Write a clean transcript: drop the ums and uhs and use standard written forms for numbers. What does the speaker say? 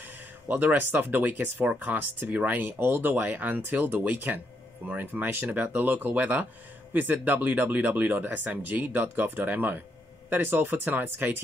While the rest of the week is forecast to be rainy all the way until the weekend. For more information about the local weather, visit www.smg.gov.mo. That is all for tonight's KT.